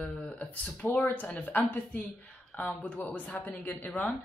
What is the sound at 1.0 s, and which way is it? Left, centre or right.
Speech, left.